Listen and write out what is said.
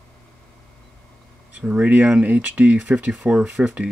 It's a Radeon HD 5450.